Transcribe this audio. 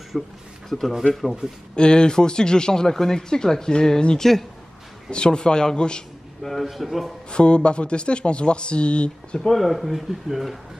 Je suis sûr. Ça, t'as la ref là en fait. Et il faut aussi que je change la connectique là qui est niquée sur le feu arrière gauche. Bah, je sais pas. Faut tester, je pense, voir si. Je sais pas la connectique.